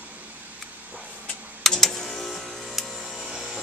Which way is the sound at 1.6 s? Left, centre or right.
Centre.